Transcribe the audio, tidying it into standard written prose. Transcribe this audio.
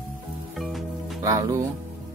Lalu.